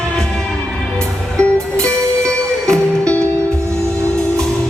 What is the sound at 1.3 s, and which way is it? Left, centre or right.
Music, centre.